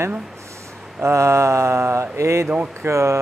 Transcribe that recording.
Et donc